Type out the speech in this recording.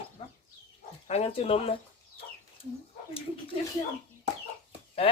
หาเงินซื้อนมนะ